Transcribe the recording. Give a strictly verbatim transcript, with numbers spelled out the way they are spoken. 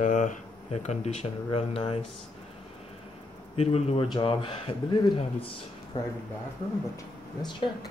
Uh, air conditioner, real nice. It will do a job. I believe it had its private bathroom, but let's check.